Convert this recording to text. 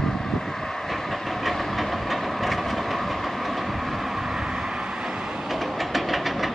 (no speech)